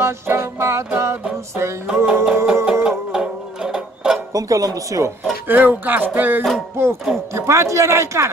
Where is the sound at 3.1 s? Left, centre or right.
Centre.